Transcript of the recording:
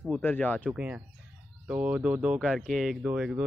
कबूतर जा चुके हैं, तो दो दो करके एक दो एक दो।